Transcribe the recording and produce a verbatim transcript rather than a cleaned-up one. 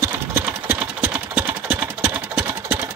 (no speech)